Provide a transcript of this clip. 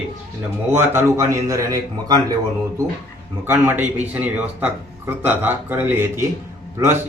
અને મહુવા તાલુકાની અંદર એને એક મકાન લેવાનું હતું. મકાન માટે એ પૈસાની વ્યવસ્થા કરતા હતા, કરેલી હતી. પ્લસ.